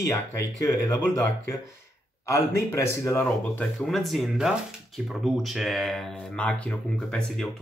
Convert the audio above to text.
HIK e Double Duck nei pressi della Robotech, un'azienda che produce macchine o comunque pezzi di